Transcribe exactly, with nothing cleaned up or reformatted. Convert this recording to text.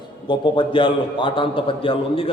గొప్ప పద్యాల్లో, పాఠాంత పద్యాల్లో ఉంది.